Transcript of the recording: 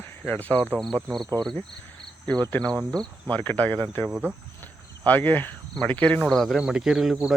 2900 ರೂಪಾಯಿವರೆಗೆ ಇವತ್ತಿನ ಒಂದು ಮಾರ್ಕೆಟ್ ಆಗಿದೆ ಅಂತ ಹೇಳ್ಬೋದು. ಹಾಗೆ ಮಡಿಕೇರಿ ನೋಡೋದಾದರೆ, ಮಡಿಕೇರಿಯಲ್ಲಿ ಕೂಡ.